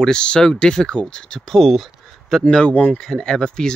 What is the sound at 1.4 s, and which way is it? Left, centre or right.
Speech, centre.